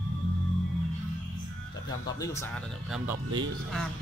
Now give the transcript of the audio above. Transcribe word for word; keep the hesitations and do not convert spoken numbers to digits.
តែប្រាំ ដប់នេះក៏ស្អាតដែរប្រាំ ដប់នេះ ស្អាត។